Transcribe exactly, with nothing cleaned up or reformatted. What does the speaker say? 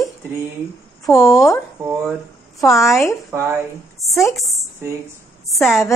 Three, four, four, five, five, six, six, seven.